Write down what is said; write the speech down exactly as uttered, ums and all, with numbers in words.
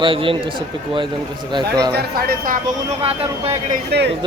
करायचं आणि कसं पिकवायचं आणि कसं काय कळणार. साडेसहा बघू नका आता रुपयाकडे इकडे.